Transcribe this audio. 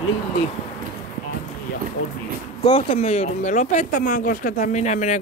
Lilli, Anni ja Onni. Kohta me joudumme lopettamaan, koska minä menen.